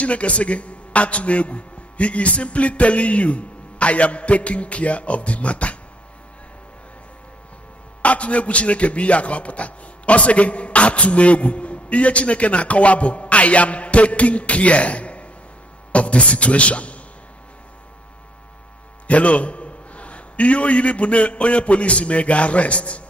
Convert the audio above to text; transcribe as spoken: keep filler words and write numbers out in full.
Chineke sị gị atụna egwu, he is simply telling you, "I am taking care of the matter." Atụna egwu Chineke bụ ihe a ka ọ pụta. Ọ sị gị atụna egwu, ihe Chineke na-akọwa bụ, "I am taking care of the situation." Hello? Ihe o yiri bụ na onye polisi mee ga arrest.